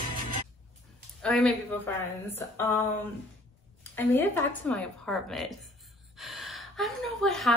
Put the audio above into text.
Okay, my beautiful friends, I made it back to my apartment. I don't know what happened.